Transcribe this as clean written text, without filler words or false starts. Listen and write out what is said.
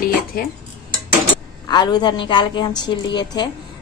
लिए थे। आलू इधर निकाल के हम छील लिए थे।